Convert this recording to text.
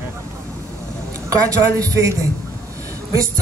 Gradually faded. We still